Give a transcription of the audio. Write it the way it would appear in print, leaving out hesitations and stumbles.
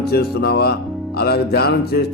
చేస్తున్నావా? అలాగే ధ్యానం చేసి.